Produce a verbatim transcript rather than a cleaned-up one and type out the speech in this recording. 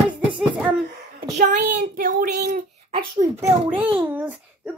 This is um a giant building, actually buildings.